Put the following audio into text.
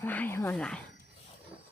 ว้าย ฮ้อนหลาย